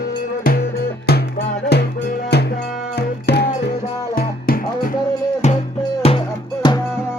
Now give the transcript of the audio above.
मानव कुळाचा उद्धार झाला, अवतरले संत.